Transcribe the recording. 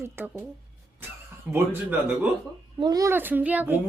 있다고. 뭘 준비한다고? 몸으로 준비하고.